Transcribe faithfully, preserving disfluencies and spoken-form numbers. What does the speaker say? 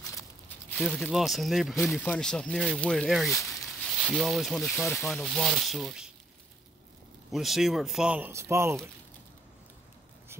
If you ever get lost in a neighborhood and you find yourself near a wooded area, you always want to try to find a water source. You want to see where it follows. Follow it.